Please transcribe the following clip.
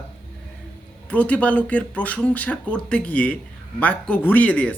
প্রতিপালকের প্রশংসা করতে গিয়ে বাক্য ঘুরিয়ে দিয়েছে।